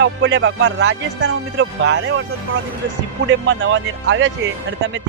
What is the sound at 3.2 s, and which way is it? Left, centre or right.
Speech, right.